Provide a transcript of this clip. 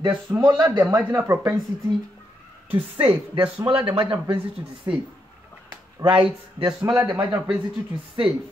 The smaller the marginal propensity to save, the smaller the marginal propensity to save, right? The smaller the marginal propensity to save.